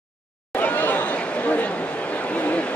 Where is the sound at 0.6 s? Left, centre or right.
Left.